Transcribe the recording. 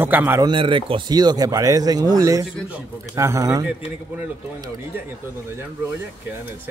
Los camarones recocidos que parecen hule. Sushi, porque se supone que tiene que ponerlo todo en la orilla y entonces donde ella enrolla queda en el centro.